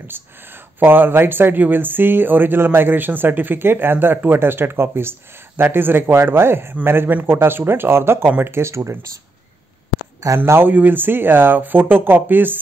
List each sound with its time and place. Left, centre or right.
0.7 s speech: right
10.2 s speech: right